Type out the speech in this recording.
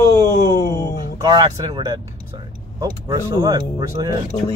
Car accident, we're dead. Sorry. Oh, we're still alive. We're still here.